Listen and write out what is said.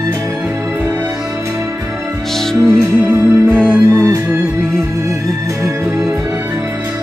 Sweet memories.